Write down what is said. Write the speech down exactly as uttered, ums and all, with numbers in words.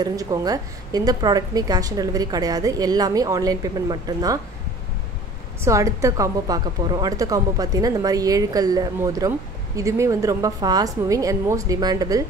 தெரிஞ்சுக்கோங்க. எந்த ப்ராடக்ட்டுமே cash on delivery கிடையாது, எல்லாமே ஆன்லைன் பேமெண்ட் மட்டும்தான். ஸோ அடுத்த காம்போ பார்க்க போகிறோம். அடுத்த காம்போ பார்த்தீங்கன்னா இந்த மாதிரி ஏழு கல் மோதிரம். இதுவுமே வந்து ரொம்ப fast moving and most demandable.